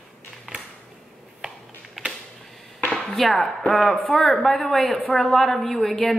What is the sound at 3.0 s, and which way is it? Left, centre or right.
A woman's voice, centre.